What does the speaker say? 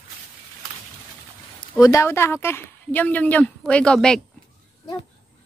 Udah, oke. Jom, jom, jom. We go back. Jom.